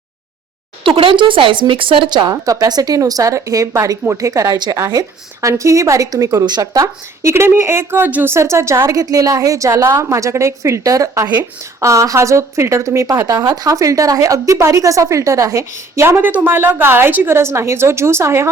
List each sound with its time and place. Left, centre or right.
0.9 s speech: right
2.3 s a woman's voice: right